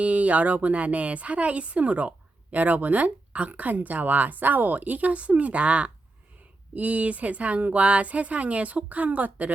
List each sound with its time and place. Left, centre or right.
0.0 s a woman's voice: right